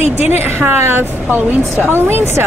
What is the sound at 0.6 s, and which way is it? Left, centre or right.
Speech, right.